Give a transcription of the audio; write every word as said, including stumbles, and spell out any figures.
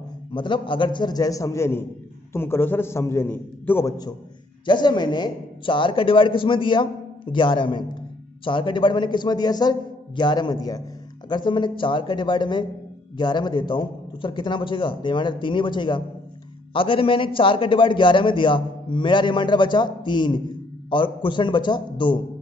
मतलब अगर सर जैसे समझे नहीं, तुम करो सर समझे नहीं। देखो बच्चों, जैसे मैंने चार का डिवाइड किस में दिया, ग्यारह में। चार का डिवाइड मैंने किस में दिया सर, ग्यारह में दिया। अगर सर मैंने चार का डिवाइड में ग्यारह में देता हूँ तो सर कितना बचेगा, रिमाइंडर तीन ही बचेगा। अगर मैंने चार का डिवाइड ग्यारह में दिया, मेरा रिमाइंडर बचा तीन और क्वेश्चन बचा दो।